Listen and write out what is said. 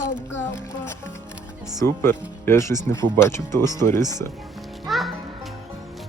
Супер. Я щось не побачив того сторіса.